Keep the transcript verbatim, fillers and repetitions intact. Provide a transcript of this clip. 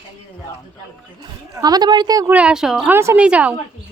আমাদের বাড়ি থেকে ঘুরে আসো, আমার সাথেই যাও।